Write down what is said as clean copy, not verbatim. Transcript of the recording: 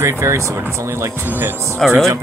Great Fairy Sword. It's only like 2 hits. Oh, really?